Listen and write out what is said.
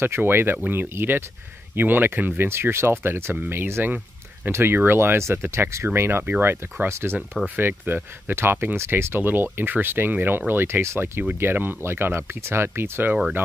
Such a way that when you eat it, you want to convince yourself that it's amazing until you realize that the texture may not be right, the crust isn't perfect, the toppings taste a little interesting, they don't really taste like you would get them like on a Pizza Hut pizza or a